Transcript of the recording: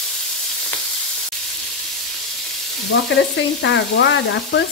Vou acrescentar agora a